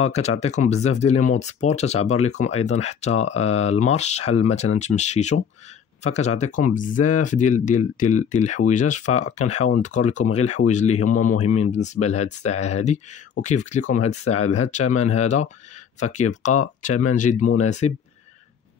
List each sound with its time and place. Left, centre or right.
0.0 s speech: left
11.0 s speech: left
11.7 s speech: left